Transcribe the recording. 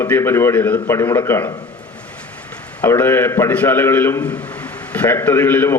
നടത്തിയ പരിപാടിയല്ല, അത് പണിമുടക്കാണ്. അവരുടെ പണിശാലകളിലും ഫാക്ടറികളിലും.